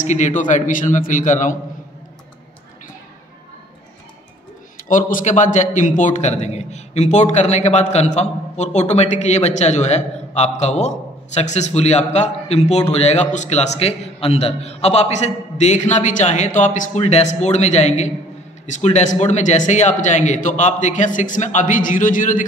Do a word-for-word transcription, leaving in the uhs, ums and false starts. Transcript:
इसकी date of admission मैं fill कर रहा हूँ और उसके बाद इंपोर्ट कर देंगे। इंपोर्ट करने के बाद कंफर्म, और ऑटोमेटिक ये बच्चा जो है आपका वो सक्सेसफुली आपका इंपोर्ट हो जाएगा उस क्लास के अंदर। अब आप इसे देखना भी चाहें तो आप स्कूल डैशबोर्ड में जाएंगे। स्कूल डैशबोर्ड में जैसे ही आप जाएंगे तो आप देखें सिक्स में अभी जीरो जीरो दिखा।